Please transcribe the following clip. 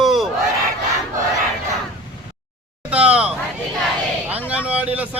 అంగన్వాడీల.